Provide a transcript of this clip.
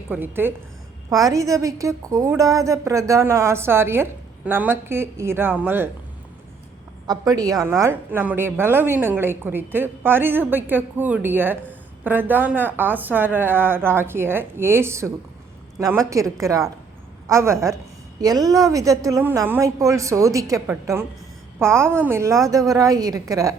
குறித்து பரிதபிக்க கூடாத பிரதான ஆசாரியர் நமக்கு இராமல். அப்படியானால் நம்முடைய பலவீனங்களை குறித்து பரிதபிக்கக்கூடிய பிரதான ஆசாரியராகிய இயேசு நமக்கு இருக்கிறார். அவர் எல்லா விதத்திலும் நம்மை போல் சோதிக்கப்பட்டும் பாவம் இல்லாதவராய் இருக்கிற.